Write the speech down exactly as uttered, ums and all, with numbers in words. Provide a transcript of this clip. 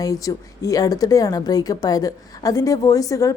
പ്രണയിച്ചു. ഈ അടുത്തിടെയാണ് ബ്രേക്കപ്പായത്. അതിന്റെ വോയ്സുകൾ.